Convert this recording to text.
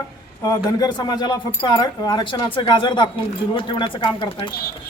धनगर समाजाला फक्त आरक्षणाचं गाजर दाखवून झुलवत ठेवण्याचं काम करताय.